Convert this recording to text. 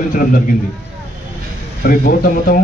జరిగింది. మరి బౌద్ధ మతం.